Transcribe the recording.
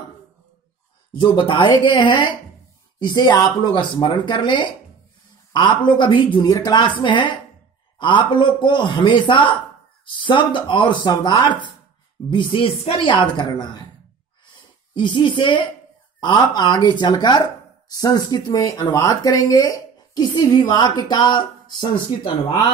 जो बताए गए हैं इसे आप लोग स्मरण कर लें। आप लोग अभी जूनियर क्लास में हैं, आप लोग को हमेशा शब्द और शब्दार्थ विशेषकर याद करना है। इसी से आप आगे चलकर संस्कृत में अनुवाद करेंगे। किसी भी वाक्य का संस्कृत अनुवाद।